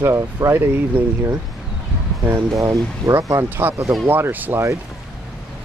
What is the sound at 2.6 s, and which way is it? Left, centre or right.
Speech, right.